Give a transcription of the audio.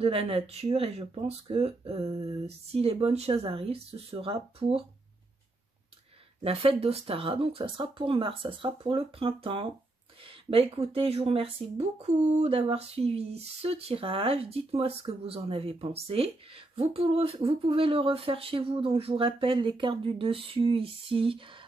De la nature et je pense que si les bonnes choses arrivent, ce sera pour la fête d'Ostara, donc ça sera pour mars, ça sera pour le printemps. Bah écoutez, je vous remercie beaucoup d'avoir suivi ce tirage. Dites-moi ce que vous en avez pensé. Vous pouvez le refaire chez vous. Donc je vous rappelle les cartes du dessus ici.